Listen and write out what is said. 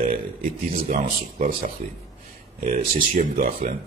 Etdiyiniz qanunsuzluqları saxlayın. Seçkiyə müdaxiləni.